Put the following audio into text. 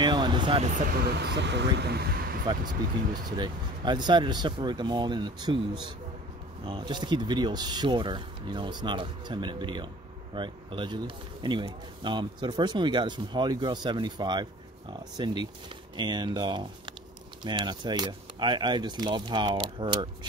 I decided to separate them, if I can speak English today. I decided to separate them all into twos, just to keep the videos shorter. You know, it's not a 10-minute video, right? Allegedly. Anyway, so the first one we got is from Harley Girl 75, Cindy. And man, I tell you, I just love how her